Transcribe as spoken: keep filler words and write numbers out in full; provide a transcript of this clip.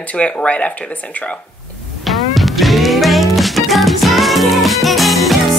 Into it right after this intro.